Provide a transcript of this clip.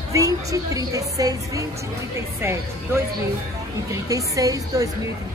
20, 36, 20, 37, 2036, 2037.